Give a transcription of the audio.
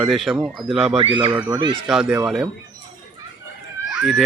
ప్రదేశము ఆదిలాబాద్ జిల్లాలో ఉన్నటువంటి ఇస్కాల్ దేవాలయం. ఈ.